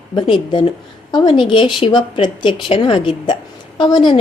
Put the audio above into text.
ಅವನಿಗೆ ಶಿವ ಪ್ರತ್ಯಕ್ಷನಾಗಿದ್ದ. ಅವನ.